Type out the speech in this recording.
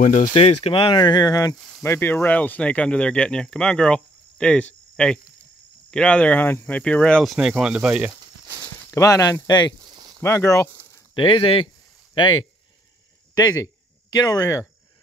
Windows. Days, come on over here, hon. Might be a rattlesnake under there getting you. Come on, girl. Days, hey, get out of there, hon. Might be a rattlesnake wanting to bite you. Come on, hon. Hey, come on, girl. Daisy. Hey, Daisy, get over here.